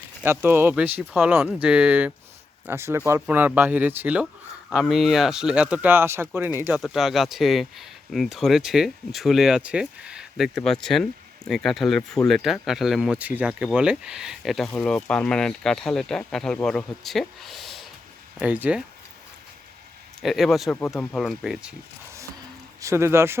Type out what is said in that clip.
এত বেশি ফলন যে আসলে কল্পনার বাহিরে ছিল। আমি আসলে এতটা আশা করিনি যতটা গাছে ধরেছে, ঝুলে আছে। দেখতে পাচ্ছেন এই কাঁঠালের ফুল, এটা কাঁঠালের মছি যাকে বলে, এটা হলো পার্মানেন্ট কাঁঠাল। এটা কাঁঠাল বড় হচ্ছে। এই যে এবছর প্রথম ফলন পেয়েছি। শুধু দর্শক।